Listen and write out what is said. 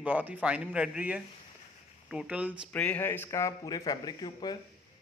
बहुत ही fine embroidery है, total spray है इसका पूरे फैब्रिक के ऊपर।